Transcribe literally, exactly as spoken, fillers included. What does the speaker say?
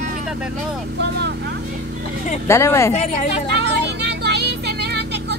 Dale, pues. Estás orinando ahí, semejante cosa.